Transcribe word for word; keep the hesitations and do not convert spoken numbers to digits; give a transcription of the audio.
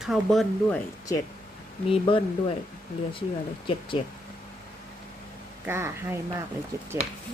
เข้าเบิ้ลด้วยเจ็ดมีเบิ้ลด้วยเหลือเชื่อเลยเจ็ดเจ็ด กล้าให้มากเลยเจ็ดเจ็ด